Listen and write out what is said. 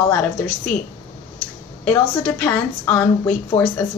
Out of their seat. It also depends on weight force as